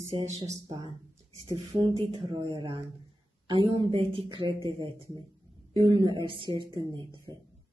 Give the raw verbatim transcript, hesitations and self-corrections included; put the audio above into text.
Span, si të fundit rojë ranë, ajo mbeti krejt e vetme, yll në errësirë të netëve.